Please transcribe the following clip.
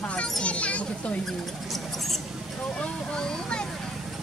មកទៅវា។ អូអូអូ។